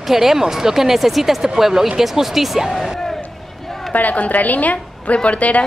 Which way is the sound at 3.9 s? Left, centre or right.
Left.